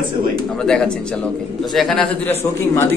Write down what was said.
আমরা দেখাচ্ছি ইনশাআল্লাহ। ওকে, তো এখানে আছে দুইটা শৌখিন মাদি।